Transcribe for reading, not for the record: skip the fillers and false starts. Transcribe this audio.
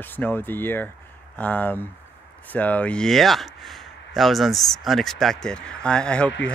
Snow of the year. So yeah, that was unexpected. I hope you